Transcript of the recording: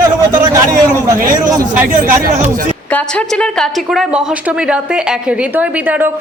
তারা গাড়ি এরকম রাখে, এরকম সাইডের গাড়ি রাখা উচিত। কাছাড় জেলার কাটিগড়ায় মহাষ্টমীর রাতে এক হৃদয় বিদারক